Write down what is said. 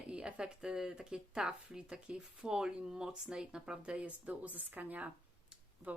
I efekt takiej tafli, takiej folii mocnej naprawdę jest do uzyskania.